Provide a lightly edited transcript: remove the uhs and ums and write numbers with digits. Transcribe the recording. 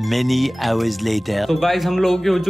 Many hours later. तो guys हम लोगों की हो